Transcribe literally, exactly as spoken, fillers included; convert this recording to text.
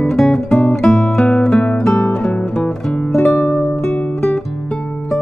(no speech)